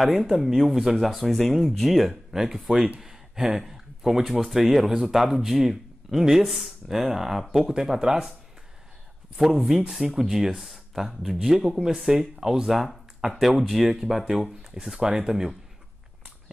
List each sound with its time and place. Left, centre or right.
0.3 s speech: centre
3.0 s a sound: centre
4.4 s speech: centre
9.7 s speech: centre